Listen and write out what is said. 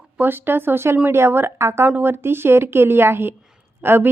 Post social मीडियावर अकाउंटवरती share केली आहे.